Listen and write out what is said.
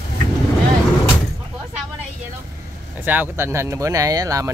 Bữa sau ở đây vậy luôn. Sao cái tình hình bữa nay là mình.